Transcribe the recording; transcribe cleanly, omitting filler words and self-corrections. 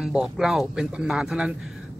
บอกเล่าเป็นตำนานเท่านั้น